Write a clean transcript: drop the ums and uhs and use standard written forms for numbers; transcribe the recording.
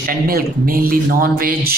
And milk, mainly non-veg.